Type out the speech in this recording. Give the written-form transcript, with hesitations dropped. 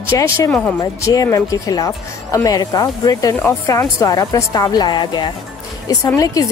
जैश ए Mohammad JMM के खिलाफ America, Britain और फ्रांस द्वारा प्रस्ताव लाया गया है। इस हमले की।